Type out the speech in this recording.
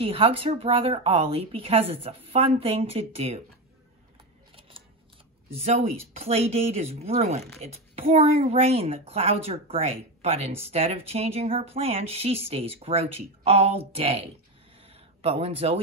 She hugs her brother Ollie because it's a fun thing to do. Zoe's play date is ruined. It's pouring rain, the clouds are gray. But instead of changing her plan, she stays grouchy all day. But when Zoe